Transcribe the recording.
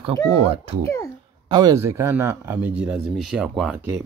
Akakuoa tu, au yawezekana amejilazimishia kwake.